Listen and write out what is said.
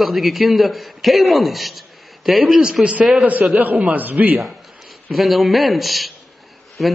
מוצלח'דיגע קינדער, קיינמאל נישט! דער אייבערשטער איז פותח את ידך ומשביע, ווען דער מענטש. ווען.